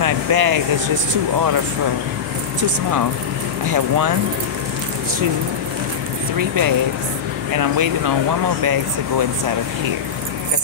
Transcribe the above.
My bag is just too order for too small. I have 1, 2, 3 bags, and I'm waiting on one more bag to go inside of here. That's